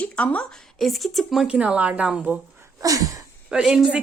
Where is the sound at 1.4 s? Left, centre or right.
Centre.